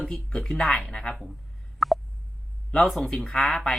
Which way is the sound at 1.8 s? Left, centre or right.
Centre.